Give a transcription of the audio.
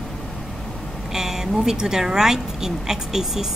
And move it to the right in x-axis.